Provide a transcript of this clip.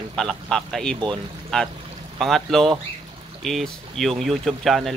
Palakpak Kaibon. At pangatlo is yung YouTube channel.